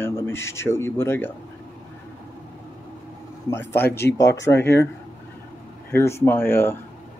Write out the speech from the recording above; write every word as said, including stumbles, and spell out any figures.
And let me show you what I got. My five G box right here. Here's my uh,